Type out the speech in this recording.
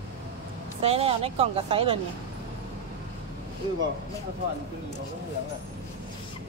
ใส่แล้วในกล่องก็ใส่แล้วนี่ เออบอกมันสะท้อนตัวนี้ออกเหลืองๆอ่ะ